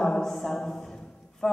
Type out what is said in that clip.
Hours south.